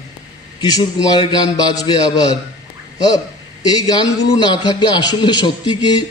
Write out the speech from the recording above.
কিশোর কুমারের গান বাজবে আবার। হ্যাঁ, এই গানগুলো না থাকলে আসলে সত্যি কি।